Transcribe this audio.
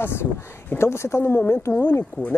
Então você está num momento único, né?